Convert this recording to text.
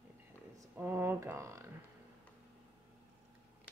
It is all gone.